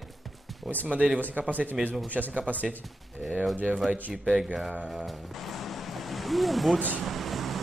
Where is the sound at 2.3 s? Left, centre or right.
Right.